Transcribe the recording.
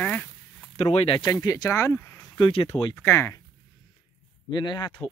ត្រួយដែលចេញភាគច្រើន គឺជាត្រួយផ្កាមានន័យថា។